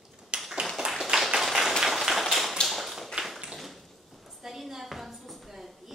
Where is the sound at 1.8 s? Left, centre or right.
Centre.